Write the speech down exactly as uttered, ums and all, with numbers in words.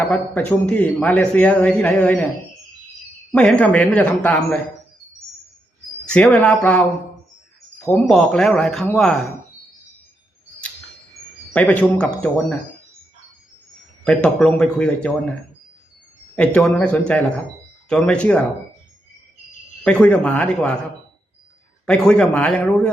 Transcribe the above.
ประชุมที่มาเลเซียเอ่ยที่ไหนเอ่ยเนี่ย ไม่เห็นเขมรมันจะทำตามเลย เสียเวลาเปล่า ผมบอกแล้วหลายครั้งว่า ไปประชุมกับโจรน่ะ ไปตกลงไปคุยกับโจรน่ะ ไอ้โจรมันไม่สนใจหรอกครับ โจรไม่เชื่อหรอก ไปคุยกับหมาดีกว่าครับ ไปคุยกับหมายังรู้เรื่อง